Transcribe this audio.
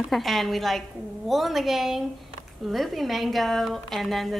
And we like Wool and the Gang, Loopy Mango, and then the